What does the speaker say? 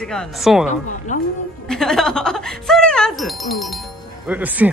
そうなん。それあず。うっせや。